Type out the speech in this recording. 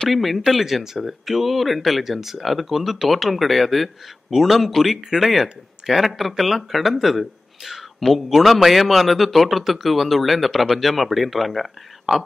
Intelligence, அது pure intelligence. அதுக்கு வந்து தோற்றம் கிடையாது, குணம் குறி கிடையாது, கேரக்டருக்கெல்லாம் கடந்தது. முக்குணமயமானது தோற்றத்துக்கு வந்துள்ள இந்த பிரபஞ்சம் அப்படின்றாங்க.